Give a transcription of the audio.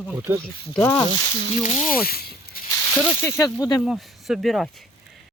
Вот это? Да, і ось. Коротше, зараз будемо збирати.